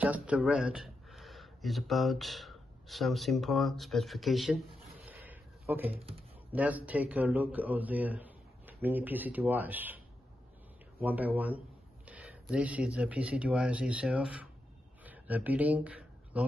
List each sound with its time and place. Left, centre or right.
0.0 s speech: centre
5.9 s speech: right
6.5 s a man's voice: centre
15.0 s a sound: centre